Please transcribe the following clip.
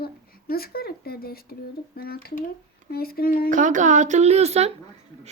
Nasıl karakter değiştiriyorduk? Ben hatırlıyorum. Ben eskiden oynuyordum. Kanka, hatırlıyorsan.